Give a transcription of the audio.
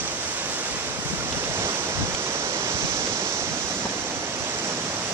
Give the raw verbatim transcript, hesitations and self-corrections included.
(no speech)